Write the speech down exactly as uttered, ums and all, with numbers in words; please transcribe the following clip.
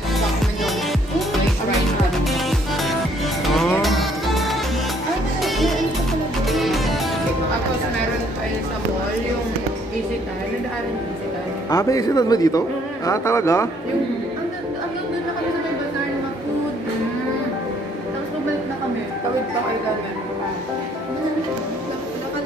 May shrine kami. Ah. Tapos meron pa yun sa mall, yung Easy Time. Nadaanan yung Easy Time. Ah, may isitan ba dito? Ah, talaga? Yung hanggang, hanggang doon na kami sa may bazaar ng mga food. Mm. Tapos pabalik na kami. Tawid pa kayo doon, meron pa. Lakad.